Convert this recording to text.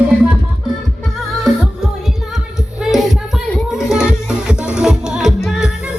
จะกลับมาบ้านนาทุ่งลุยลายให้สบายหัวใจตกลงเมืองฟ้าน้ำ